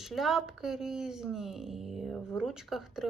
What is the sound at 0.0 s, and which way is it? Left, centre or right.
A woman's voice, centre.